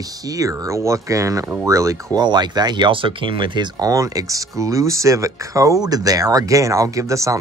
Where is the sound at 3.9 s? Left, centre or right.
Right.